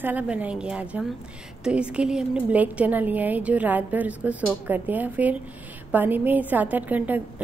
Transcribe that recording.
मसाला बनाएंगे आज हम। तो इसके लिए हमने ब्लैक चना लिया है जो रात भर उसको सोक कर दिया, फिर पानी में 7-8 घंटा।